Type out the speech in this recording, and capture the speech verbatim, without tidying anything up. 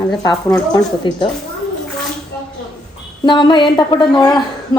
ಅಂದರೆ ಪಾಪು ನೋಡ್ಕೊಂಡು ಕೂತಿತ್ತು. ನಮ್ಮಮ್ಮ ಏನು ತಗೊಂಡು ನೋಡೋಣ.